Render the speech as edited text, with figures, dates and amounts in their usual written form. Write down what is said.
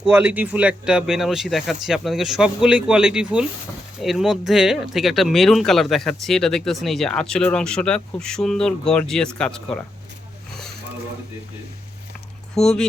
কোয়ালিটিফুল একটা বেনারসি দেখাচ্ছি আপনাদেরকে, সবগুলোই কোয়ালিটিফুল। এর মধ্যে থেকে একটা মেরুন কালার দেখাচ্ছি। এটা দেখতেছেন এই যে আঁচলের অংশটা খুব সুন্দর গর্জিয়াস কাজ করা, খুবই।